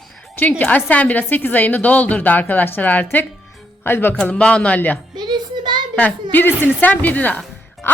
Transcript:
Çünkü Asen biraz 8 ayını doldurdu arkadaşlar artık. Hadi bakalım Banu Alya. Birisini ben, birisini. Birisini sen, birini.